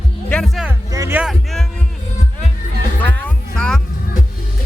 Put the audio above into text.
แดนเซอร์ใจเหลือ หนึ่ง สอง สาม